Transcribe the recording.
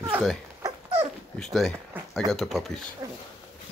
You stay. You stay. I got the puppies.